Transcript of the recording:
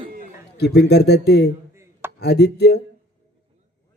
Keeping करतायत ते आदित्य.